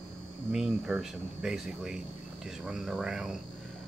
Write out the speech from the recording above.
Mean person, basically, just running around.